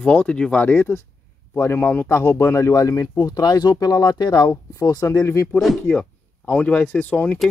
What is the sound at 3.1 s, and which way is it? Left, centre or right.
Speech, left.